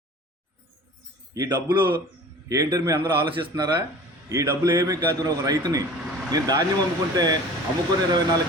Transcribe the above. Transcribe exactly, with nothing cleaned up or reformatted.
ఈ డబ్బులు ఏంటని మీ అందరూ ఆలోచిస్తున్నారా? ఈ డబ్బులు ఏమీ కాదు. ఒక రైతుని నేను ధాన్యం అమ్ముకుంటే అమ్ముకుని ఇరవై నాలుగు.